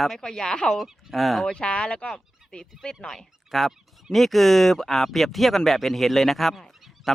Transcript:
ไม่ค่อยยาวโตช้าแล้วก็สีซีดหน่อย ครับ นี่คือเปรียบเทียบกันแบบเห็นๆเลยนะครับ ใช่